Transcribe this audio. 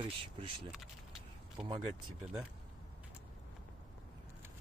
Товарищи пришли помогать тебе, да?